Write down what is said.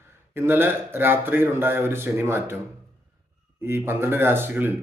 ഇന്നലെ രാത്രിയിലുണ്ടായ ഒരു ശനിമാറ്റം ഈ 12 രാശികളിൽ